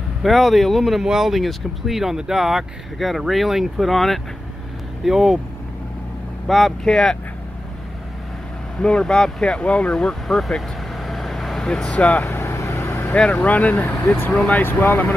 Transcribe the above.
Well, the aluminum welding is complete on the dock. I got a railing put on it. The old Bobcat, Miller Bobcat welder worked perfect. It's had it running. It's a real nice weld. I'm going